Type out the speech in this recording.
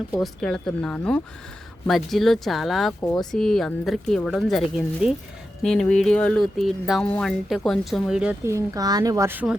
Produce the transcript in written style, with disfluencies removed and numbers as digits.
కోసుకెళ్తున్నాను. మధ్యలో చాలా కోసి అందరికీ ఇవ్వడం జరిగింది. నేను వీడియోలు తీద్దాము అంటే కొంచెం వీడియో తీయం కానీ వర్షం.